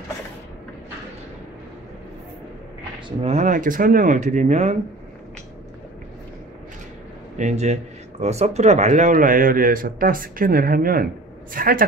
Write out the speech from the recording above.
하나 이렇게 설명을 드리면, 이제 그 supramalleolar area에서 딱 스캔을 하면 살짝.